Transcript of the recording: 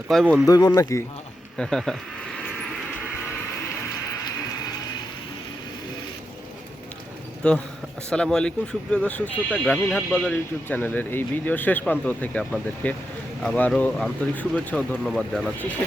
কয় মন? 2 মন নাকি? তো আসসালামু আলাইকুম সুপ্রিয় দর্শক শ্রোতা, গ্রামীণ হাট বাজার ইউটিউব চ্যানেলের এই ভিডিও শেষ প্রান্ত থেকে আপনাদেরকে আবারও আন্তরিক শুভেচ্ছা ও ধন্যবাদ জানাচ্ছি।